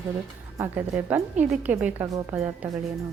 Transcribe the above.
ಹಾಗಾದರೆ ಬನ್ನಿ, ಇದಕ್ಕೆ ಬೇಕಾಗುವ ಪದಾರ್ಥಗಳೇನು.